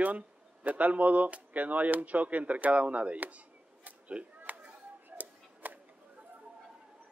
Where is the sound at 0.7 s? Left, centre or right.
Right.